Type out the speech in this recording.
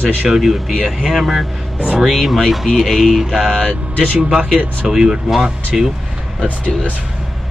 I showed you, would be a hammer. 3 might be a ditching bucket, so we would want to, let's do this.